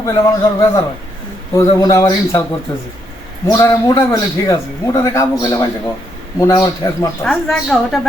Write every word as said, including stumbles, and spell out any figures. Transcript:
কইলে মানুষ আর বেজার হয়, ও যে মনে আমার ইনসাল্ট করতেছে। মোটারে মোটা কইলে ঠিক আছে, মোটারে কাবু কইলে মানুষ মনে আমার ঠেস মারতেছে। আর যাক, ওটা।